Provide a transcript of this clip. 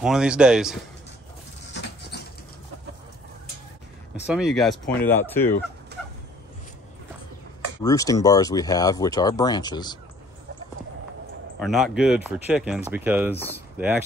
One of these days. And some of you guys pointed out too, roosting bars we have, which are branches, are not good for chickens because they